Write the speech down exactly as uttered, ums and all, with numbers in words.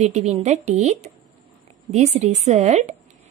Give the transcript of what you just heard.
Between the teeth. This result.